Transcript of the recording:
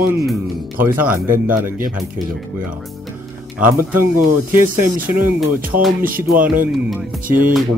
더 이상 안 된다는 게 밝혀졌고요. 아무튼 그 TSMC는 그 처음 시도하는 GAA.